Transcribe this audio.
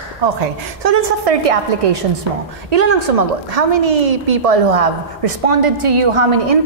Okay. So, dun sa 30 applications mo, ilan ang sumagot? How many people who have responded to you? How many?